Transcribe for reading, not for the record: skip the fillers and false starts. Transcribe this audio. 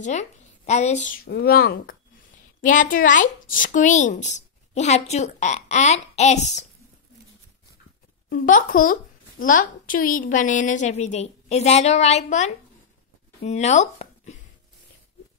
That is wrong. We have to write screams. You have to add S. Buckle love to eat bananas every day. Is that the right one? Nope.